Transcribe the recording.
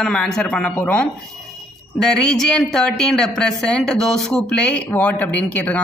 நம்ம ஆன்சர் பண்ண போகிறோம். The region 13 represent those who play what அப்படின்னு கேட்டிருக்காங்க.